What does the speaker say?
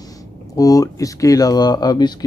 और इसके अलावा अब इसके।